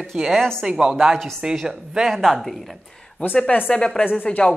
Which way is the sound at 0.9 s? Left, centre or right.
Centre.